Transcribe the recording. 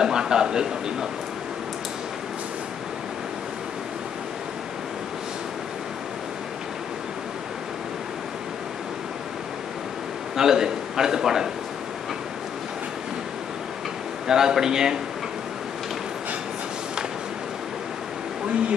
மாட்டார்கள் அப்படின்னு அர்த்தம். நல்லது, அடுத்த பாடல் யாராவது படிங்க. பொய்.